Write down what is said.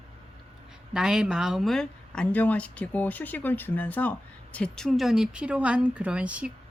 나의 마음을 안정화시키고 휴식을 주면서 재충전이 필요한 그런